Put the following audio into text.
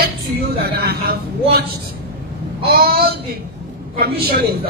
To you that I have watched all the commissioning.